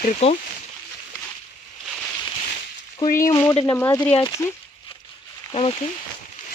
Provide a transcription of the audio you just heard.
இருக்கும். குழியும் மூடின மாதிரி ஆச்சு நமக்கு.